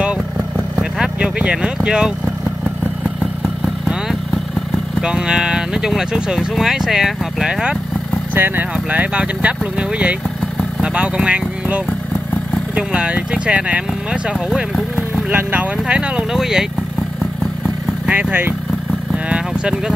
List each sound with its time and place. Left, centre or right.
0.9 s speech: centre
3.4 s vehicle: centre
5.0 s speech: centre
8.4 s speech: right; by 16.6 s centre
18.0 s speech: centre
19.1 s vehicle: centre